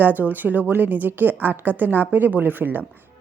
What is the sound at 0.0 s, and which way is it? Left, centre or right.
A woman's voice, right.